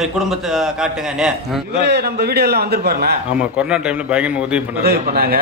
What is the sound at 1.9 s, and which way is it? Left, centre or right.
A man's voice, right.